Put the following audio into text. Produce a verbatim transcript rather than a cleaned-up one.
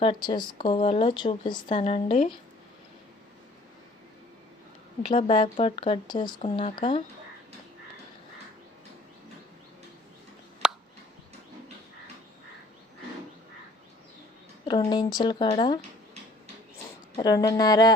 Cut చేసుకోవాలో చూపిస్తానండి. ఇట్లా back part cut చేసుకున్నాక రెండు ఇంచుల కాడ రెండున్నర.